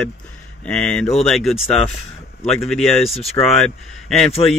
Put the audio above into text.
And all that good stuff. Like the videos, subscribe, and for you.